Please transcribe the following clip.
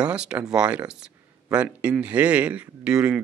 Dust and virus. When inhaled during